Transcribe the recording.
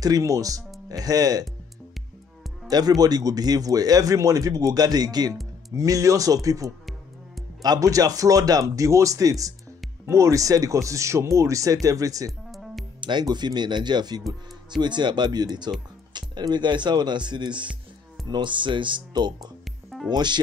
3 months. Everybody go behave well. Every morning people go gather again. Millions of people. Abuja flood am, the whole state. Mo reset the constitution, mo reset everything. Na im go fit make Nigeria fit good. See wetin Akpabio dey talk. Anyway, guys, how una see this nonsense talk? We wan share.